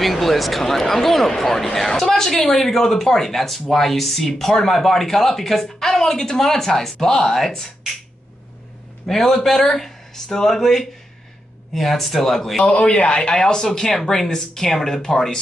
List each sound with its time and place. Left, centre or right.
0.0 s speech: centre
9.0 s speech: centre
12.7 s a man's voice: left; by 15.3 s centre